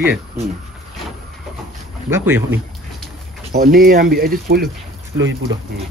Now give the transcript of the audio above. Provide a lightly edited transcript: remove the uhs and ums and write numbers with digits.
Ya? Berapa yang hok ni? Hok ni ambil aja 10. 10,000 dah.